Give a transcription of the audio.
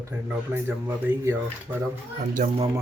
આપણે જમવા બેસી ગયા, બરાબર. અને જમવામાં.